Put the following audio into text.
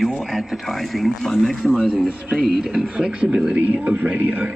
Your advertising by maximising the speed and flexibility of radio.